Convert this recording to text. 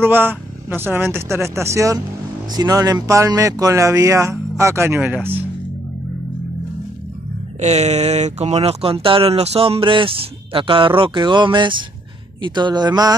Curva no solamente está la estación, sino el empalme con la vía a Cañuelas. Como nos contaron los hombres, acá Roque Gómez y todo lo demás.